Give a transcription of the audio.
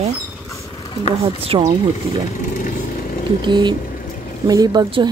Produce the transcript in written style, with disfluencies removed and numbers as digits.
बहुत स्ट्रॉन्ग होती है, क्योंकि मिलीबग जो